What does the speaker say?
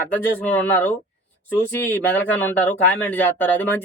అర్థం చేసుకుని ఉన్నారు, చూసి మెదలకని ఉంటారు, కామెంట్ చేస్తారు, అది మంచి.